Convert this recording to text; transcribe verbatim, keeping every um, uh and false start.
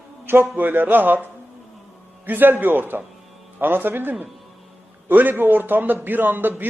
Çok böyle rahat, güzel bir ortam. Anlatabildim mi? Öyle bir ortamda bir anda bir